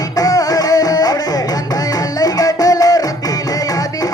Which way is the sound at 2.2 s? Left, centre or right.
Left.